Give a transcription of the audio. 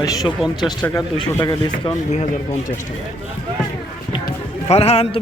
2250 টাকা, 200 টাকা ডিসকাউন্ট, 2050 টাকা। ফারহান।